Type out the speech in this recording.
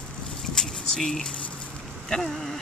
You can see, ta-da!